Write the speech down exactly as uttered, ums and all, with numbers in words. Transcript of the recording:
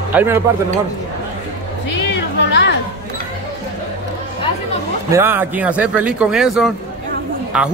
Ahí me lo parte mejor. Sí, los doblas. Mira, a quien hace feliz con eso. A